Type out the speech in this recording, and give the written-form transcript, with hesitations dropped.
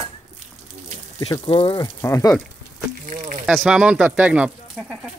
És akkor, hallod? Ezt már mondtad tegnap.